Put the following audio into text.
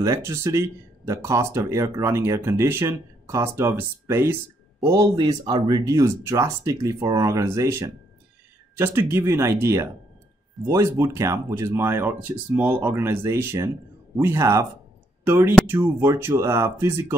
Electricity, the cost of running air condition, cost of space, all these are reduced drastically for an organization. Just to give you an idea, Voice Bootcamp, which is my small organization, we have 32 virtual physical.